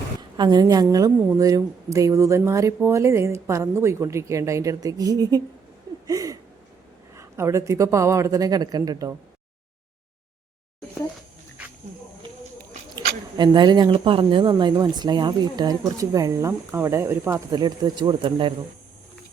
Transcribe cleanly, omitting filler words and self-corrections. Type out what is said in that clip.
അങ്ങനെ ഞങ്ങൾ മൂന്നുപേരും ദൈവദൂതന്മാരെ പോലെ പറന്നു പോയിക്കൊണ്ടിരിക്കുകയുണ്ട് അതിന്റെ അടുത്തേക്ക്. അവിടെ എത്തിയപ്പോൾ പാവം അവിടെ തന്നെ കിടക്കണ്ട കേട്ടോ. എന്തായാലും ഞങ്ങൾ പറഞ്ഞത് നന്നായി മനസ്സിലായി. ആ വീട്ടുകാർ കുറച്ച് വെള്ളം അവിടെ ഒരു പാത്രത്തിലെടുത്ത് വെച്ച് കൊടുത്തിട്ടുണ്ടായിരുന്നു.